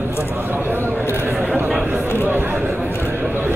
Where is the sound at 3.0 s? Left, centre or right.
Right.